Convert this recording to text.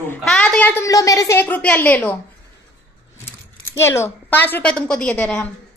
हाँ तो यार तुम लो मेरे से 1 रुपया ले लो, ये लो 5 रुपए तुमको दिए दे रहे हैं हम।